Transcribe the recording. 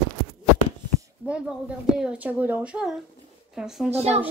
Bon, on va regarder Thiago Da Rocha. Hein. Enfin, Sandra Da Rocha.